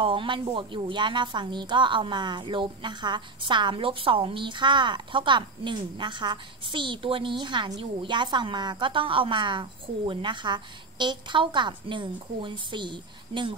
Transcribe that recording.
2มันบวกอยู่ย้ายมาฝั่งนี้ก็เอามาลบนะคะ3ลบ2มีค่าเท่ากับ1นะคะ4ตัวนี้หารอยู่ย้ายฝั่งมาก็ต้องเอามาคูณนะคะ x เท่ากับ1คูณ4 1